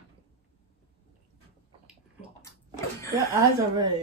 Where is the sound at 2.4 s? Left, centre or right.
Centre.